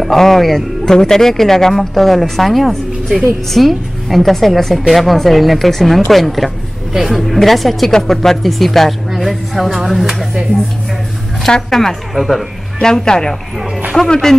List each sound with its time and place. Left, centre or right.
0.0 s speech: centre
0.9 s a woman's voice: centre
11.4 s a woman's voice: centre
12.1 s a woman's voice: centre
12.8 s a woman's voice: centre